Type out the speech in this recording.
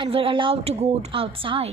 And were allowed to go outside.